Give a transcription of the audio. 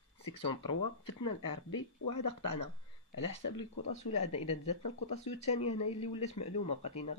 Section 3 فتنا ال RB وعاد قطعنا على حساب les cotations اللي عندنا. إذا زادتنا ال cotation الثانية هنايا اللي ولات معلومة، بقات لينا.